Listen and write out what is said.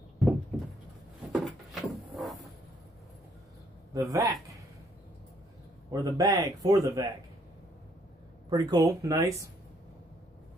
The vac, or the bag for the vac. Pretty cool, nice.